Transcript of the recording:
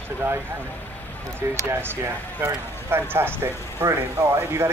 Today from enthusiasts, yeah, very nice. Fantastic, brilliant. All right, and you've had a